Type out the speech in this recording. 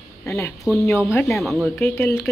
Đây nè, full nhôm hết nè mọi người, cái.